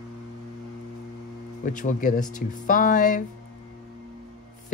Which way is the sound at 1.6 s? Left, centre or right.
Left.